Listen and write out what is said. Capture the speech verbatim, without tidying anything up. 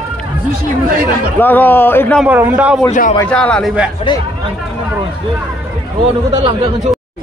लागाव एक नाम्बारावनो डाबल जाबाय, जालालै बे। आं तिन नाम्बाराव र' नोंखौ दा लांजागोनसो।